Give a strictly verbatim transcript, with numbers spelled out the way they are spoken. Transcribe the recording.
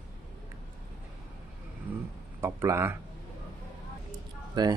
Độc lạ. Đây.